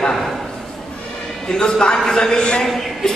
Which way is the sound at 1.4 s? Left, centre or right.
Centre.